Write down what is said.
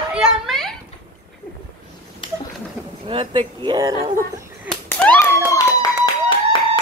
¿Y a mí? No te quiero.